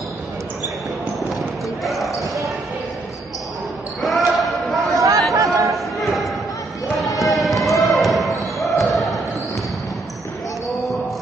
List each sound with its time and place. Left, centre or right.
1.3 s basketball bounce: centre
4.0 s basketball bounce: centre
4.9 s chatter: right
5.3 s a sound: right
5.9 s basketball bounce: centre
7.2 s run: centre
7.8 s basketball bounce: centre